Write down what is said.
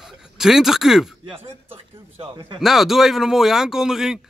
20 kuub? Ja. 20 kuub zand. Nou, doe even een mooie aankondiging.